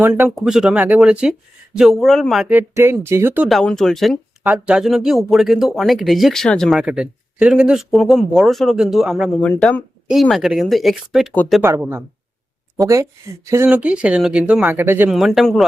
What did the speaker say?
Momentum খুবই ছোটো। আমি আগে বলেছি যে overall market trend যেহেতু ডাউন চলছে, আর যার জন্য কি উপরে কিন্তু অনেক রিজেকশন আছে মার্কেটে, সেজন্য কিন্তু কোনোরকম বড় সড়ো কিন্তু আমরা মোমেন্টাম এই মার্কেটে কিন্তু এক্সপেক্ট করতে পারবো না। ওকে, সেজন্য কিন্তু মার্কেটে যে মোমেন্টামগুলো।